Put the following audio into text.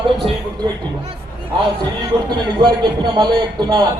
చెయ్యి గుర్తు పెట్టిండు. ఆ చెయ్యి గుర్తు నేను ఇదివరకు చెప్పినా మళ్ళీ చెప్తున్నా.